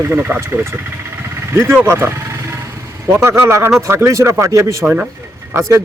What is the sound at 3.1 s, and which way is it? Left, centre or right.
Speech, right.